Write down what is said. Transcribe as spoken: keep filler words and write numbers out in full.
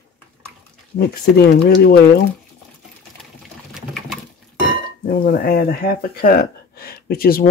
Mix it in really well. Then we're gonna add a half a cup, which is